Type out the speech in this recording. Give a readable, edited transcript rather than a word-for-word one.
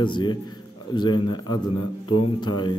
Yazıyı üzerine adını, doğum tarihini,